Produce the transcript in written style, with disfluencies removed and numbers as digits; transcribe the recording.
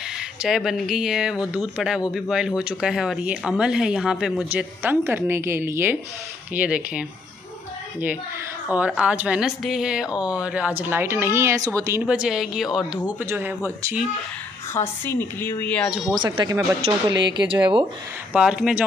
चाय बन गई है, वो दूध पड़ा है वो भी बॉयल हो चुका है। और ये अमल है यहाँ पे मुझे तंग करने के लिए, ये देखें ये। और आज वेनसडे है और आज लाइट नहीं है, सुबह 3 बजे आएगी और धूप जो है वो अच्छी खासी निकली हुई है। आज हो सकता है कि मैं बच्चों को लेके जो है वो पार्क में जाऊँ।